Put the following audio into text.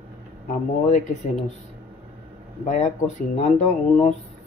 A modo de que se nos vaya cocinando unos.